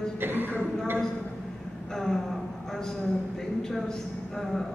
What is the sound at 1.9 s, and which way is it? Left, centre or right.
Speech, centre.